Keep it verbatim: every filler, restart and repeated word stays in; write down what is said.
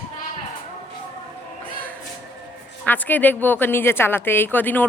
আজকেই দেখবো ওকে নিজে চালাতে। এই কদিন ওর।